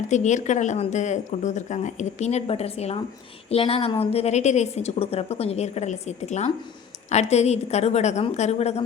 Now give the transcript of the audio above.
அடுத்து வேர்க்கடலை வந்து கொண்டு வந்திருக்காங்க. இது பீனட் பட்டர் செய்யலாம், இல்லைனா நம்ம வந்து வெரைட்டி ரைஸ் செஞ்சு கொடுக்குறப்ப கொஞ்சம் வேர்க்கடலை சேர்த்துக்கலாம். அடுத்தது இது கருவடகம்.